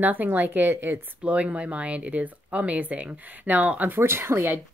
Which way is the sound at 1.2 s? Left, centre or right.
Right.